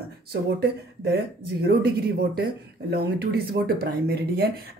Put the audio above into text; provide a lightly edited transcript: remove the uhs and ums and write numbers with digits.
So what the 0 degree what longitude is what prime meridian.